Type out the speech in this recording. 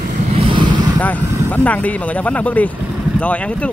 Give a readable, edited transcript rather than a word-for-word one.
Đây, vẫn đang đi mọi người nha, vẫn đang bước đi. Rồi em sẽ tiếp tục.